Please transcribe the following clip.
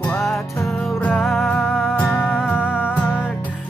ว่าเธอรัก